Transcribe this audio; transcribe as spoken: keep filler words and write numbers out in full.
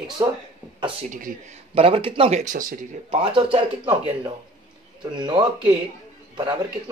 एक सौ अस्सी डिग्री बराबर कितना हो गया? एक सौ अस्सी डिग्री। पाँच और चार कितना हो गया? नौ। तो नौ के बराबर कितना?